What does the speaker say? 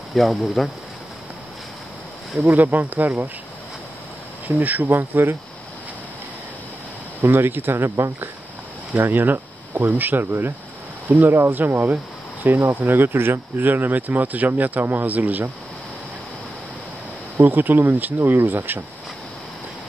Yağmurdan. Burada banklar var. Şimdi şu bankları, bunlar iki tane bank yan yana koymuşlar böyle. Bunları alacağım abi. Şeyin altına götüreceğim. Üzerine metimi atacağım. Yatağımı hazırlayacağım. Uyku tulumun içinde uyuruz akşam.